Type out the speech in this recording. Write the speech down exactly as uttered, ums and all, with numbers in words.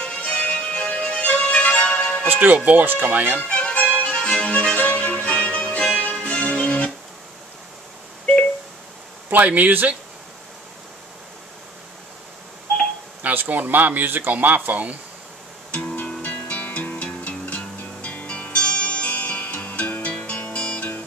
Let's do a voice command. Play music. Now it's going to my music on my phone.